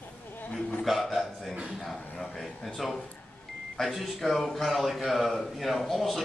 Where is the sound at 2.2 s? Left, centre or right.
Centre.